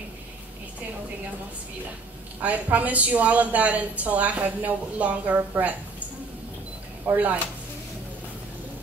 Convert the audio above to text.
No tenga más vida. I promise you all of that until I have no longer breath or life.